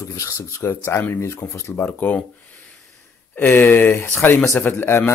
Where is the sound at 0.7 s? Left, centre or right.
Left.